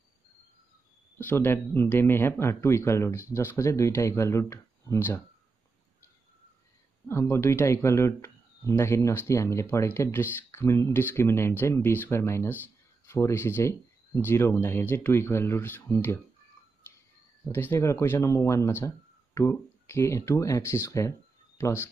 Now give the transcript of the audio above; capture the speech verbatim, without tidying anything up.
so that they may have two equal roots जसको चाहिँ दुईवटा इक्वल रुट हुन्छ। अब दुईवटा इक्वल रुट हुँदाखेरि अस्ति हामीले पढेको थियो डिस्क्रिमि डिस्क्रिमिनेन्ट चाहिँ b square minus four ac चाहिँ जिरो हुँदाखेरि चाहिँ to equal roots हुन्थ्यो। त्यस्तै गरेर क्वेसन नम्बर वानमा छ two k two x square plus।